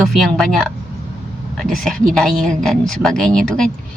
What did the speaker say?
Yang banyak ada self denial dan sebagainya tu kan.